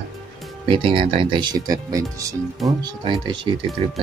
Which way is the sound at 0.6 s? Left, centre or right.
Right.